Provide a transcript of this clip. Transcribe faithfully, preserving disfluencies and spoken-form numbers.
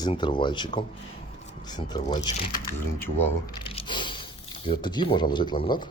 З інтервальчиком. З інтервальчиком, зверніть увагу. І от тоді можна ложити ламінат.